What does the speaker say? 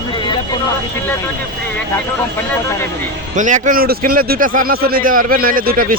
দুইটা পণ্য আপনি ফ্রি পাইবেন, তাতে কোম্পানি প্রচারের জন্য। মানে একটা নুডলস কিনলে দুইটা চানাচুর নিতে পারবেন, নাহলে দুইটা।